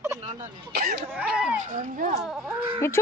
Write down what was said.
ఇటు.